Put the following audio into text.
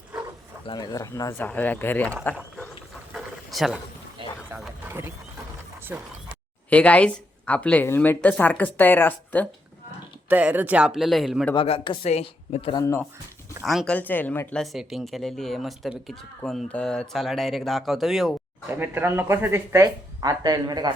चला मित्रांनो, जाऊया घरी आता. चला, जाऊया घरी. चलो. हे गाईज, आपलं हेल्मेट तर सारखंच तयार असतं, तयारच आहे आपल्याला हेल्मेट. बघा कसं आहे मित्रांनो, अंकलच्या हेल्मेटला सेटिंग केलेली आहे मस्तपैकी चिपकून. तर चला, डायरेक्ट दाखवतो येऊ. तर मित्रांनो, कसं दिसतंय आता हेल्मेट?